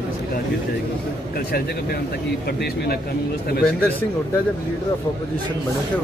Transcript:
सरकार गिर जाएगी। कल शैलजा का बयान था कि प्रदेश में न कानून व्यवस्था। भूपेंद्र सिंह हुड्डा जब leader of opposition बने थे।